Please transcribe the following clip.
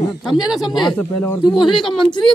समझे ना समझे? तू भोसड़ी का मंत्री।